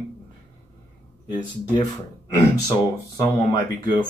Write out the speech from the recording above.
It's different. So someone might be good.